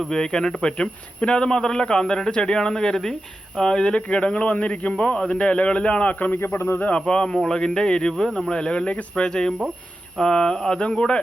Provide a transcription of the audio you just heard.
ഉപയോഗിക്കാനായിട്ട് പറ്റും. പിന്നെ അത് മാത്രമല്ല, കാന്താരിയുടെ ചെടിയാണെന്ന് കരുതി ഇതിൽ കീടങ്ങൾ വന്നിരിക്കുമ്പോൾ അതിന്റെ ഇലകളിലാണ് ആക്രമിക്കപ്പെടുന്നത്. അപ്പോൾ ആ മുളകിന്റെ എരിവ് നമ്മൾ ഇലകളിലേക്ക് സ്പ്രേ ചെയ്യുമ്പോൾ അതും കൂടെ